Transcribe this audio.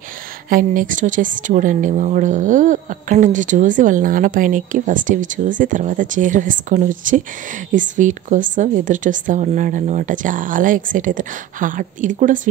And next వచ్చేసి చూడండి, మావాడు అక్కడి నుంచి చూసి వాళ్ళ నాన్న పైన ఎక్కి ఫస్ట్ ఇవి చూసి తర్వాత చీర వేసుకొని వచ్చి ఈ స్వీట్ కోసం ఎదురు చూస్తూ ఉన్నాడు అనమాట. చాలా ఎక్సైట్ అవుతాడు. హాట్ ఇది కూడా స్వీట్.